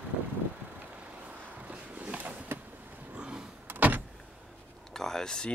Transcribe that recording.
KHSC.